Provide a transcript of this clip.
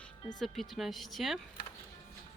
Za 15.